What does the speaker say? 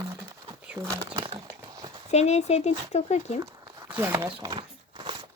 Şöyle yapacağız artık. Senin en sevdiğin TikToker kim? Cemre Solmaz.